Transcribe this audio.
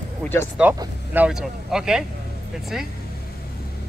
We just stop. Now it's working. Okay, let's see.